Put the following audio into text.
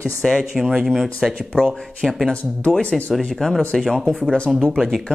7 e no Redmi Note 7 Pro tinha apenas dois sensores de câmera, ou seja, uma configuração dupla de câmera.